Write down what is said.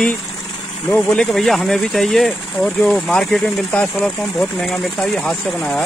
लोग बोले कि भैया हमें भी चाहिए, और जो मार्केट में मिलता है सोलर पंप बहुत महंगा मिलता है, ये हाथ से बनाया है।